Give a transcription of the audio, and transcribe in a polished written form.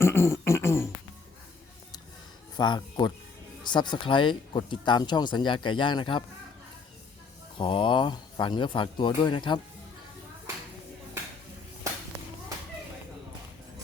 ฝากกด Subscribe กดติดตามช่องสัญญาไก่ย่างนะครับ ขอฝากเนื้อฝากตัวด้วยนะครับ